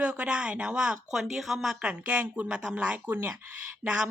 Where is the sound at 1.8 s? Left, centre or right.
Centre.